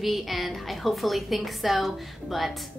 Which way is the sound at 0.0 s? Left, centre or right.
Centre.